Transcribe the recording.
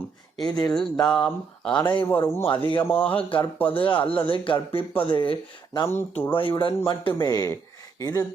இதில் நாம் அனைவரும் அதிகமாக கற்பது அல்லது கற்பிப்பது நம் துணையுடன் மட்டுமே. இது.